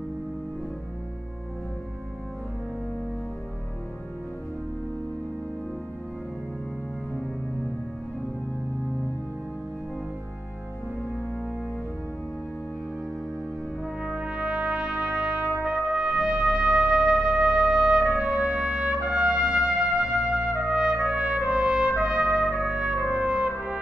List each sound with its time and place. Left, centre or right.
14.0 s brass instrument: right
15.6 s music: centre
20.6 s trumpet: centre